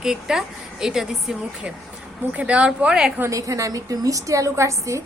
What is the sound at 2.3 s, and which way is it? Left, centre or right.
Speech, centre.